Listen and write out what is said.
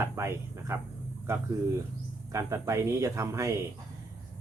ตัดใบนะครับ ก็คือการตัดใบนี้จะทำให้